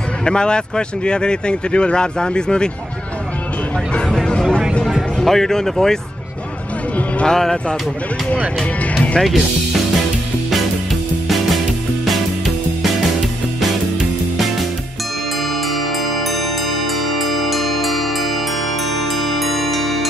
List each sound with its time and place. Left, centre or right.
0.2 s speech: centre
4.1 s music: centre
5.2 s speech: centre
7.2 s speech: centre
8.9 s music: left
9.2 s speech: centre
11.2 s music: centre
17.1 s music: centre
19.1 s music: centre